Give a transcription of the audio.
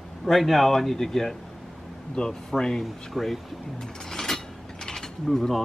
Right now I need to get the frame scraped and moving on.